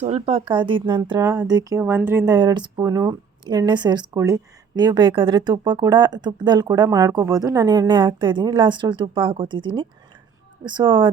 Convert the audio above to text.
ಸ್ವಲ್ಪ ಕಾದಿದ ನಂತರ ಅದಕ್ಕೆ 1ರಿಂದ 2 ಸ್ಪೂನು ಎಣ್ಣೆ ಸೇರಿಸ್ಕೊಳ್ಳಿ. ನೀವು ಬೇಕಾದರೆ ತುಪ್ಪದಲ್ಲಿ ಕೂಡ ಮಾಡ್ಕೋಬೋದು. ನಾನು ಎಣ್ಣೆ ಹಾಕ್ತಾಯಿದ್ದೀನಿ, ಲಾಸ್ಟಲ್ಲಿ ತುಪ್ಪ ಹಾಕೋತಿದ್ದೀನಿ. ಸೊ.